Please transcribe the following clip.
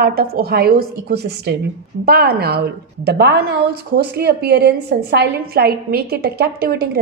Part of Ohio's ecosystem. Barn owl. The barn owl's ghostly appearance and silent flight make it a captivating